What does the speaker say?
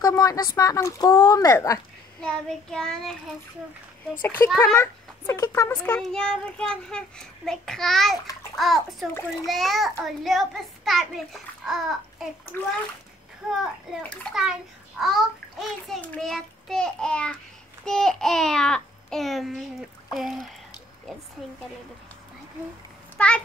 Gå mor ind og smør nogle gode madder. Jeg vil gerne have Så kig på mig. Så kig på mig, skat. Jeg vil gerne have makrel og chokolade og leverpostej og agurk på leverpostejen. Og en ting mere, det er, jeg tænker lidt.